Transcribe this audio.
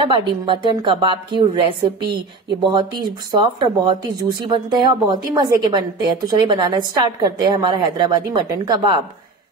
Hyderabadi mutton कबाब की recipe. ये बहुत ही सॉफ्ट और बहुत ही जूसी बनते हैं और बहुत ही मजे के बनते हैं। तो चलिए बनाना स्टार्ट करते हैं हमारा हैदराबादी मटन कबाब।